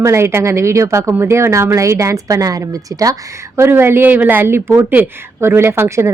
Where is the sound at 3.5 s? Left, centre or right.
Right.